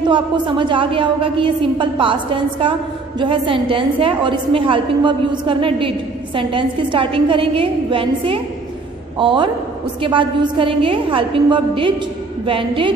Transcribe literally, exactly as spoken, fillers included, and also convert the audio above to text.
तो आपको समझ आ गया होगा कि ये simple past tense का जो है सेंटेंस है और इसमें helping verb use करना है did. Sentence की स्टार्टिंग करेंगे व्हेन से और उसके बाद यूज करेंगे helping verb did, when did.